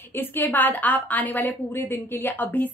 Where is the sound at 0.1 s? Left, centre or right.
Left.